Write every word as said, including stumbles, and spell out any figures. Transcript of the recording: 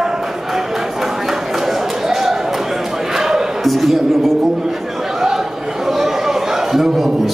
Does he have no vocal? No vocals.